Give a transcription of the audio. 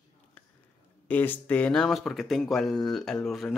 Nada más porque tengo a los